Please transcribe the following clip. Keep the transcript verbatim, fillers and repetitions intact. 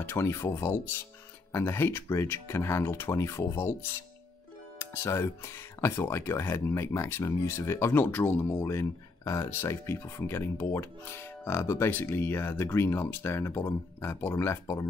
twenty-four volts, and the H-bridge can handle twenty-four volts. So I thought I'd go ahead and make maximum use of it. I've not drawn them all in, uh, save people from getting bored. Uh, but basically, uh, the green lumps there in the bottom, uh, bottom left, bottom